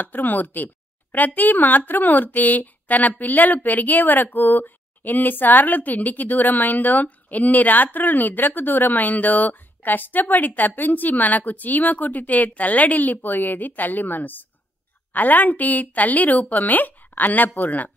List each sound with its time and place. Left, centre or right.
0.0 s a woman's voice: left